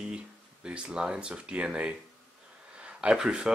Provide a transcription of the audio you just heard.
These lines of DNA. I prefer